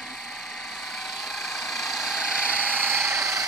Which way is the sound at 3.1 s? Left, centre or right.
Right.